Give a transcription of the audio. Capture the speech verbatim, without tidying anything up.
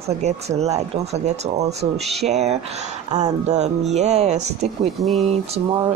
Forget to like, don't forget to also share, and um, yeah, stick with me. Tomorrow.